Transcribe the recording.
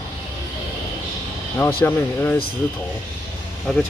然后下面有那些石头，那个。